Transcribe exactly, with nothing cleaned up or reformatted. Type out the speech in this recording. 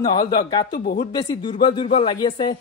নহ'ল দক, গাটো বহুত বেছি দুৰ্বল দুৰ্বল লাগি আছে।